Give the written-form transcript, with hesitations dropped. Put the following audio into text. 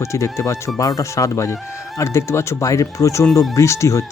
করছি, দেখতে পাচ্ছ 12টা 7 বাজে, আর দেখতে পাচ্ছ বাইরে প্রচণ্ড বৃষ্টি হচ্ছে।